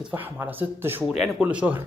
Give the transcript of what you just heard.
تدفعهم على 6 شهور، يعني كل شهر.